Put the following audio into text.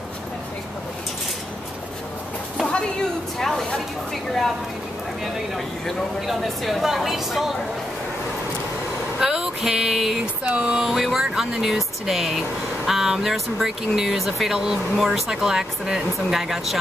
So how do you tally? How do you figure out how many people? I mean, I know you don't necessarily. Well, we've sold. Okay, so we weren't on the news today. There was some breaking news, a fatal motorcycle accident, and some guy got shot.